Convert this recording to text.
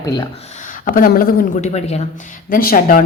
ഇല്ല. അപ്പോൾ നമ്മളത് മുൻകൂട്ടി പഠിക്കണം. Then shut down.